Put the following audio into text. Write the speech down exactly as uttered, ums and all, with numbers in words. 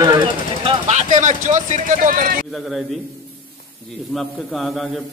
बातें मत चो सिर के दो कर दी। कराई थी, इसमें आपके कहाँ कहाँ के?